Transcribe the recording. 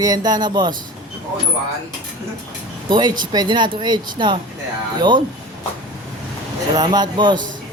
Merienda na, boss. Oo naman. 2H, pwede na, 2H, no? Kaya. Yun. Salamat, boss.